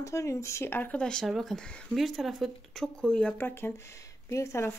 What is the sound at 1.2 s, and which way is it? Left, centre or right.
Speech, centre.